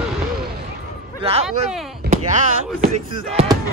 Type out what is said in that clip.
That was, yeah, 6 is awesome.